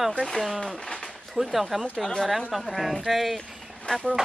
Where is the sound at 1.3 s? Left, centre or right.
Centre.